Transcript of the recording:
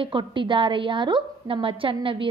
ಕೊಟ್ಟಿದ್ದಾರೆ. ಯಾರು? ನಮ್ಮ ಚನ್ನವೀರ.